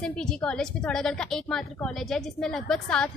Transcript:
SMPG college Pithoragarh का एकमात्र college है जिसमें लगभग 7